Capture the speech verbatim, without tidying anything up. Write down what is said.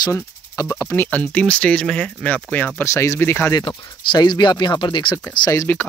लहसुन अब अपनी अंतिम स्टेज में है। मैं आपको यहाँ पर साइज़ भी दिखा देता हूँ। साइज़ भी आप यहाँ पर देख सकते हैं, साइज़ भी।